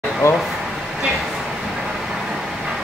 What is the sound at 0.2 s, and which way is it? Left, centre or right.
Speech, left.